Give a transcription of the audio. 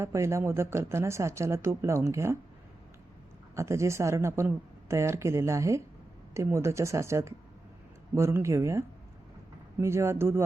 पहिला मोदक करताना साच्याला तूप लावून घ्या. आता जे सारण आपण तयार केलेलं आहे ते मोदकच्या साच्यात भरून घेऊया. मी जेव्हा दूध